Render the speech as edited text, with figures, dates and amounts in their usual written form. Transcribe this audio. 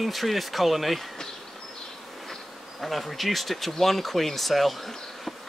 Through this colony and I've reduced it to one queen cell.